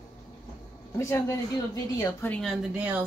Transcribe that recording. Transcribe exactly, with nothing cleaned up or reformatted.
Which I'm gonna do a video putting on the nails.